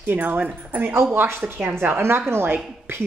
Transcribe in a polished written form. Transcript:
You know, and I mean, I'll wash the cans out. I'm not gonna like